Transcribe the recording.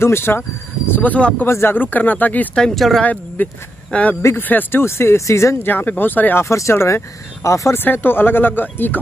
मिश्रा। सुबह सुबह आपको बस जागरूक करना था कि इस टाइम चल रहा है big festive season, जहाँ पे बहुत सारे ऑफर्स चल रहे हैं। ऑफर्स है तो अलग अलग ई।